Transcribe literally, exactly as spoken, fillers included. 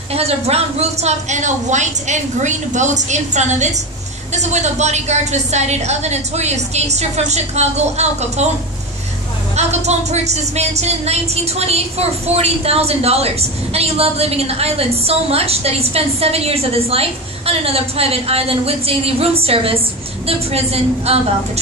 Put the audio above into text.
It has a brown rooftop and a white and green boat in front of it. This is where the bodyguards resided of the notorious gangster from Chicago, Al Capone. Al Capone purchased this mansion in nineteen twenty-eight for forty thousand dollars, and he loved living in the island so much that he spent seven years of his life on another private island with daily room service, the prison of Alcatraz.